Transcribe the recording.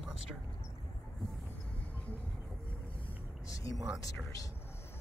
Monster? Sea monsters.